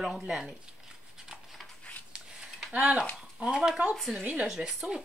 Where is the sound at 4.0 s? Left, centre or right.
Centre.